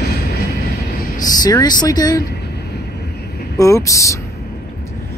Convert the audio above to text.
Seriously, dude? Oops.